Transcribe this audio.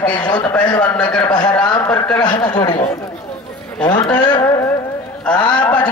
یودھ پہلوان نگر بہرام پور کر ہتھ جوڑیو۔ یدھ آ بھج۔